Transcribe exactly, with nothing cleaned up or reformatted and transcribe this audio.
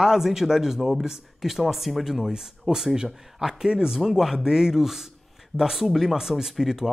As entidades nobres que estão acima de nós, ou seja, aqueles vanguardeiros da sublimação espiritual.